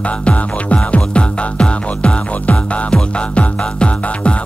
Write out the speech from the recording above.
Vamos, vamos, vamos, vamos, vamos, vamos.